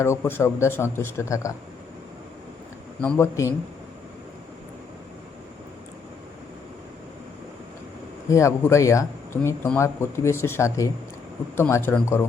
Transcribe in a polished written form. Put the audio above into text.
ওপর সর্বদা সন্তুষ্ট থাকা। নম্বর 3, হে আবু হুরাইরা, তুমি তোমার প্রতিবেশীর সাথে উত্তম আচরণ করো।